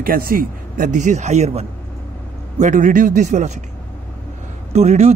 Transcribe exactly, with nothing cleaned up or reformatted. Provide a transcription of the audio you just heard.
You can see that this is higher one. We have to reduce this velocity. To reduce